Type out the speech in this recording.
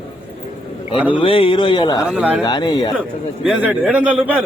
నువ్వే హీరో ఇయ్యాల కానీ. 700 రూపాయలు.